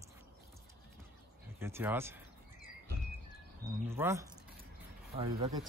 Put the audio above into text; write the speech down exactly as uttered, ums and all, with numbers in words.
Geht sich aus. Wunderbar. Ah, da geht's.